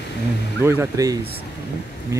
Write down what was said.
Uns 2 a 3.